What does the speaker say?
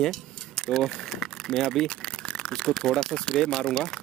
है। तो मैं अभी इसको थोड़ा सा स्प्रे मारूंगा।